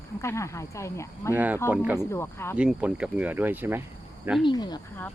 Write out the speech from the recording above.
การหายใจเนี่ยไม่ เมื่อ คล่อง ปนกับ ไม่สะดวกครับ ยิ่งปนกับเหงื่อด้วยใช่ไหมนะ ไม่มีเหงื่อครับ